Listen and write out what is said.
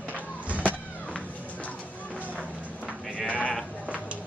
Yeah.